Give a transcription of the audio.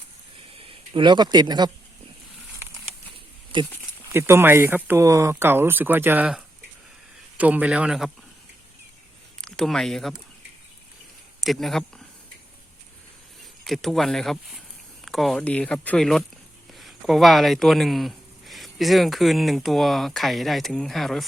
ดูแล้วก็ติดนะครับ ติดตัวใหม่ครับ ตัวเก่ารู้สึกว่าจะจมไปแล้วนะครับ ตัวใหม่ครับ ติดนะครับ ติดทุกวันเลยครับ ก็ดีครับช่วยลด ก็ว่าอะไรตัวหนึ่งผีเสื้อกลางคืนหนึ่งตัวไข่ได้ถึง500